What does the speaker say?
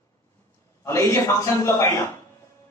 তাহলে এই যে ফাংশনগুলো পাইলাম।